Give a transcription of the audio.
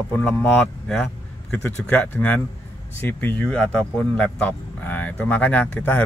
Ataupun lemot ya. Begitu juga dengan CPU ataupun laptop. Nah, itu makanya kita